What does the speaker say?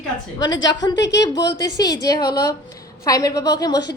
মানে যখন থেকে বলতেছি যে হলো ফাহিমের বাবা ওকে মসজিদে।